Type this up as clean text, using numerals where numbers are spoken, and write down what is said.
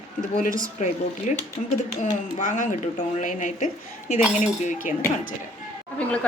ഇതുപോലൊരു സ്പ്രേ ബോട്ടിൽ നമുക്കിത് വാങ്ങാൻ കിട്ടും കേട്ടോ ഓൺലൈനായിട്ട്. ഇതെങ്ങനെ ഉപയോഗിക്കുകയെന്ന് കാണിച്ചു തരാം. അപ്പോൾ നിങ്ങൾ.